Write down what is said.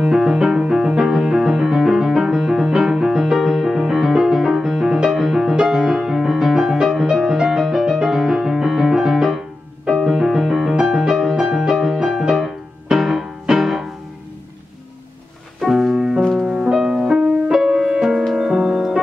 (no speech)